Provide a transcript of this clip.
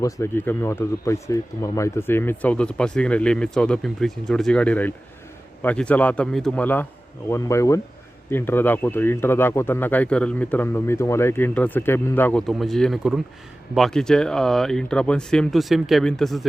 बसलं की कमी होतात पैसे, तुम्हाला माहीतच आहे. MH 14चं पासिंग राहील, MH 14 Pimpri चिंचवडची गाडी राहील. बाकी चला, आता मी तुम्हाला one by one intra दाखवतो. इंट्रा दाखवताना काय करेल मित्रांनो, मी तुम्हाला एक इंट्राचं कॅबिन दाखवतो, म्हणजे जेणेकरून बाकीचे इंट्रा पण same to same cabin तसंच.